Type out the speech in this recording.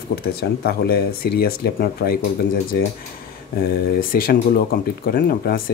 করতে চান, তাহলে সিরিয়াসলি আপনারা ট্রাই করবেন যে সেশনগুলো কমপ্লিট করেন। আপনারা।